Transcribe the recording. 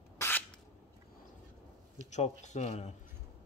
Bu chop qismi mana.